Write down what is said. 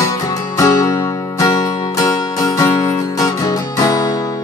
(no speech)